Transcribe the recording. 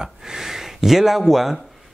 Y el agua